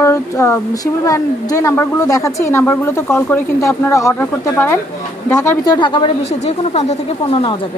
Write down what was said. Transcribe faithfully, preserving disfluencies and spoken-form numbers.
শিমুল ভাই যে নাম্বারগুলো দেখাচ্ছি, এই নাম্বারগুলোতে কল করে কিন্তু আপনারা অর্ডার করতে পারেন। ঢাকার ভিতরে, ঢাকা বাইরে, বিশ্বের যে কোনো প্রান্ত থেকে পণ্য নেওয়া যাবে।